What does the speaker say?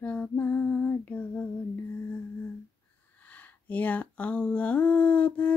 Ramadana. Ya Allah.